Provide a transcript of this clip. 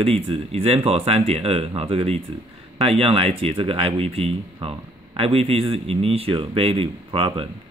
例子 example 3.2，好，这个例子，那一样来解这个 IVP，好，IVP 是 Initial Value Problem。